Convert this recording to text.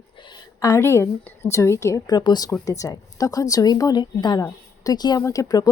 Aryan জয়ীকে propose করতে চায়। তখন জয়ী বলে, দাঁড়া, তুই কি আমাকে প্রপোজ